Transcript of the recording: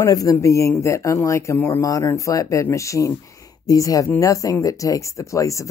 One of them being that unlike a more modern flatbed machine, these have nothing that takes the place of